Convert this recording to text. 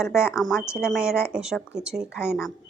আমার ছেলেমেয়েরা এসব কিছুই খায় না।